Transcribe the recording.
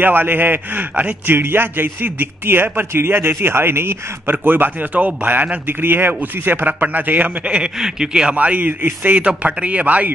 वाले हैं। अरे चिड़िया जैसी दिखती है पर चिड़िया जैसी है नहीं, पर कोई बात नहीं दोस्तों, भयानक दिख रही है, उसी से फर्क पड़ना चाहिए हमें, क्योंकि हमारी इससे ही तो फट रही है भाई।